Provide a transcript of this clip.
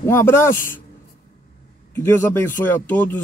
Um abraço, que Deus abençoe a todos.